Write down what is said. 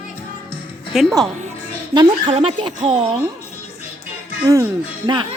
เห็นบ่ นานุชเขาละมาแจกของ น่ะ